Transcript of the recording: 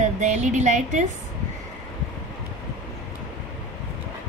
The LED light is.